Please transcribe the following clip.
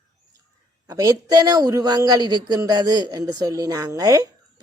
அப்ப எத்தனை உருவங்கள் இருக்கின்றது என்று சொல்லி நாங்கள்